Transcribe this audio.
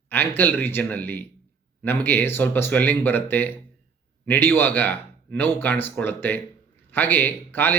Ankle ರೀಜನ್ನಲ್ಲಿ ನಮಗೆ ಸ್ವಲ್ಪ swelling ಬರುತ್ತೆ, ನಡೆಯುವಾಗ ನೋವು ಕಾಣಿಸ್ಕೊಳ್ಳುತ್ತೆ. ಹಾಗೆ ಕಾಲಿನ.